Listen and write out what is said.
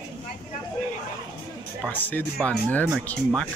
Passeio de banana aqui em Macaé.